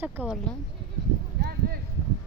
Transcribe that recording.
Dakika var lan.